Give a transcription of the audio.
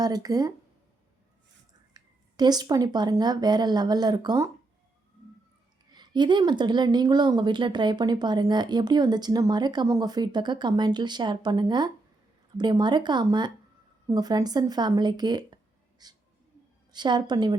இருக்குது. டேஸ்ட் பண்ணி பாருங்கள், வேறு லெவலில் இருக்கும். இதே மெத்தடில் நீங்களும் உங்கள் வீட்டில் ட்ரை பண்ணி பாருங்கள். எப்படி வந்துச்சுன்னு மறக்காமல் உங்கள் ஃபீட்பேக்கை கமெண்ட்டில் ஷேர் பண்ணுங்கள். அப்படியே மறக்காமல் உங்கள் ஃப்ரெண்ட்ஸ் அண்ட் ஃபேமிலிக்கு ஷேர் பண்ணி.